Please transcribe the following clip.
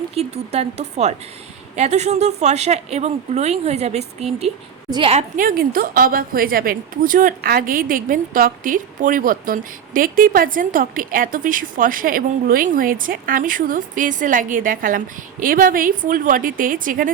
কি দুর্দান্ত ফল, এত সুন্দর ফর্সা এবং গ্লোয়িং হয়ে যাবে স্কিনটি যে আপনিও কিন্তু অবাক হয়ে যাবেন। পুজোর আগেই দেখবেন ত্বকটির পরিবর্তন। দেখতেই পাচ্ছেন ত্বকটি এত বেশি ফর্সা এবং গ্লোয়িং হয়েছে। আমি শুধু ফেসে লাগিয়ে দেখালাম। এভাবেই ফুল বডিতে যেখানে